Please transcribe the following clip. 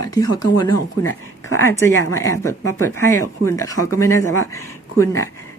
ที่เขากังวลเรื่องของคุณอ่ะเขาอาจจะอยากมาแอบมาเปิดไพ่กับคุณ แต่เขาก็ไม่แน่ใจว่าคุณอ่ะ